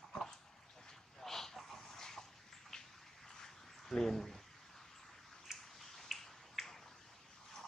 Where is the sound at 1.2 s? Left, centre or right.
Centre.